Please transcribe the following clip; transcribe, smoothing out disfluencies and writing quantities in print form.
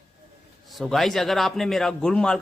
So guys, अगर आपने मेरा गुलमाल।